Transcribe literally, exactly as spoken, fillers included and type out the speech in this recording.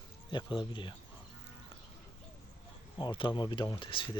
yapılabiliyor. Ortalama bir domates fidesi.